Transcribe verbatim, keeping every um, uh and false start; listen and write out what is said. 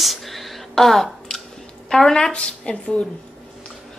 Uh, power naps and food.